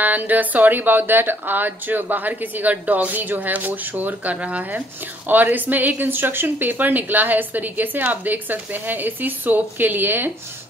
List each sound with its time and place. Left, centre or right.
0.0 s a woman's voice: right